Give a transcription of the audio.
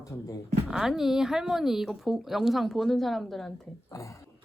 텐데. 아니, 할머니 이거 영상 보는 사람들한테.